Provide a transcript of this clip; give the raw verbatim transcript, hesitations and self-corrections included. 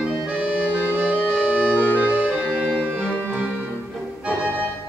(no speech)